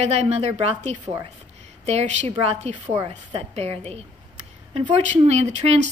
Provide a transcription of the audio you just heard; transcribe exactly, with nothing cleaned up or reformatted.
Thy mother brought thee forth, there she brought thee forth that bare thee. Unfortunately, the